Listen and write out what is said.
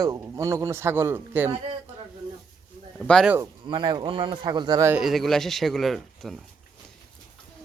অন্য কোনো ছাগলকে বাইরে, মানে অন্যান্য ছাগল যারা যেগুলো আসে সেগুলোর জন্য।